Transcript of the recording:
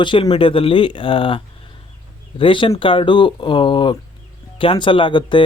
Social ಮೀಡಿಯಾದಲ್ಲಿ ration card cancel ಆಗುತ್ತೆ.